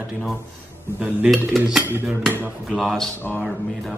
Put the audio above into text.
You know, the lid is either made of glass or made up.